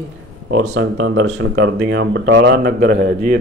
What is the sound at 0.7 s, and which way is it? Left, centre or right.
Speech, right.